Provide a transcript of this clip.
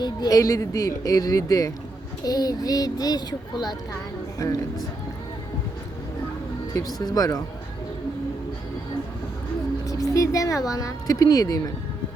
Elledi değil, eridi. Eridi çikolata anne. Evet. Tipsiz baro. Tipsiz deme bana. Tipini yediğimi.